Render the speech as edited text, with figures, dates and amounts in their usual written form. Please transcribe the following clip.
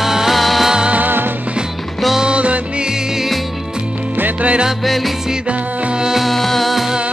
Todo en ti me traerá felicidad.